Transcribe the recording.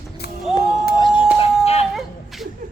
โอ้ย